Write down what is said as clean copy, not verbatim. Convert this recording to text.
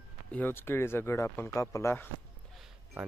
ह्योच केळीचा घड आपण कापला. आणि.